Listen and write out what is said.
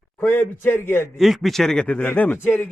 Köye biçer geldi. İlk biçeri getirdiler değil mi? İlk biçeri.